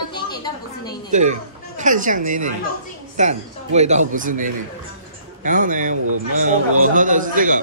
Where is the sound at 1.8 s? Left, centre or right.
Right.